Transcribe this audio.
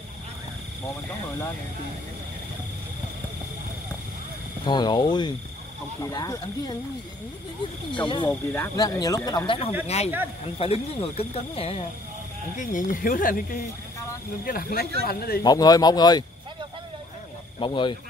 Bộ mình có người lên này. Trời ơi. Ông kia đá. Anh cái công của một kia đá. Nên nhiều lúc cái động tác nó không được ngay, anh phải đứng với người cứng cứng nè. Anh cái nhẹ nhiễu lên cái động tác của anh nó đi. Một người, một người. Một người.